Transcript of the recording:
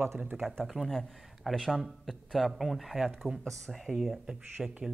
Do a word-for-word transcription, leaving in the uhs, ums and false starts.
اللي أنتم قاعد تاكلونها علشان تتابعون حياتكم الصحية بشكل.